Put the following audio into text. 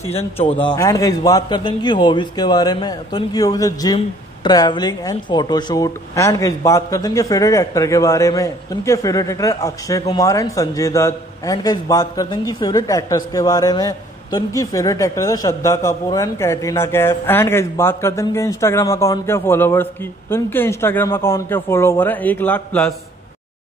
Season 14। And guys बात करते हैं उनकी हॉबीज के बारे में, तो उनकी हॉबीज है gym, travelling and photoshoot. And guys बात करते हैं उनके फेवरेट एक्टर के बारे में, तो उनके favourite actor Akshay Kumar and Sanjay Dutt. And guys बात करते हैं उनकी फेवरेट एक्ट्रेस के बारे में, तो उनकी फेवरेट एक्ट्रेस है Shraddha Kapoor and Katrina Kaif. And guys बात करते हैं उनके इंस्टाग्राम अकाउंट के फॉलोवर्स की, तो उनके इंस्टाग्राम अकाउंट के फॉलोवर है 1 लाख प्लस।